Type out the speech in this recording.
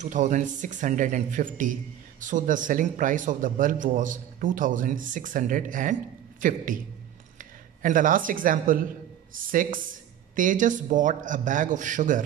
2650. So the selling price of the bulb was 2650. And the last example, 6. Tejas bought a bag of sugar.